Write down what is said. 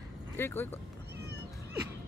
行こう行こう。